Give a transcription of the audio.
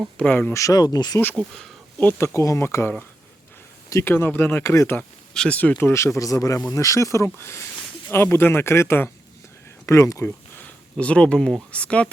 Правильно, ще одну сушку от такого макара. Тільки вона буде накрита, ще з цієї теж шифер заберемо не шифером, а буде накрита пленкою. Зробимо скат.